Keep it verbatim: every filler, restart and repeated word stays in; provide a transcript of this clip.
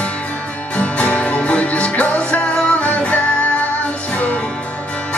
We just cross out on a dance floor.